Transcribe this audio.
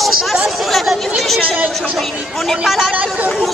C'est pour l'avenir des jeunes aujourd'hui. On n'est pas là que pour nous.